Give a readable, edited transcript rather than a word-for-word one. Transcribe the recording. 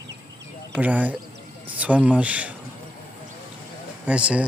প্রায় 6 মাস হয়েছে।